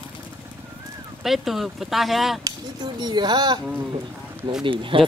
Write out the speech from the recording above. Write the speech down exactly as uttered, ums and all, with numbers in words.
Bé từ ta ha. Itu đi ha. Ừ, nó đi.